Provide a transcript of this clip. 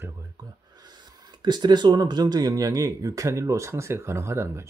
결과였고요. 그 스트레스 오는 부정적 영향이 유쾌한 일로 상쇄가 가능하다는 거죠.